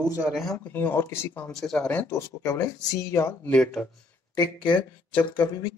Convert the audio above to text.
जा रहे हैं, हम कहीं और किसी काम से जा रहे हैं, तो उसको क्या बोलेंगे? See ya later. Take care. जब कभी भी।